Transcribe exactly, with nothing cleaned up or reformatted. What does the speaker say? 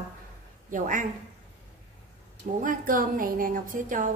Dầu ăn. Muỗng ăn cơm này nè, Ngọc sẽ cho.